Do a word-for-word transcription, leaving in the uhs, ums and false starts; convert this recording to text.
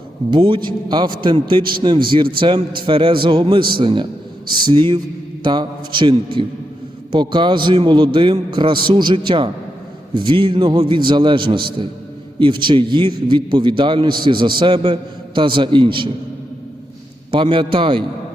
Будь автентичним взірцем тверезого мислення, слів та вчинків. Показуй молодим красу життя, вільного від залежностей, і вчи їх відповідальності за себе та за інших. Пам'ятай,